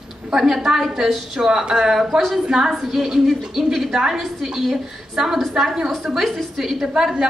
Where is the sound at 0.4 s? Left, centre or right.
Centre.